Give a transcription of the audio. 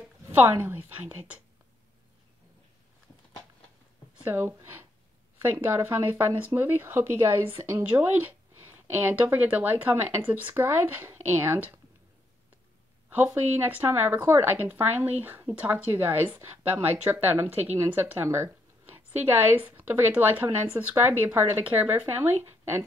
Finally find it. So, thank God I finally found this movie. Hope you guys enjoyed. And don't forget to like, comment, and subscribe. And hopefully next time I record, I can finally talk to you guys about my trip that I'm taking in September. See you guys. Don't forget to like, comment, and subscribe. Be a part of the Care Bear family. And